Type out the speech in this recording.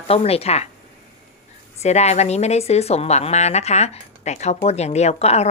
ต้มเลยค่ะ เสียดายวันนี้ไม่ได้ซื้อสมหวังมานะคะ แต่ข้าวโพดอย่างเดียวก็อร่อย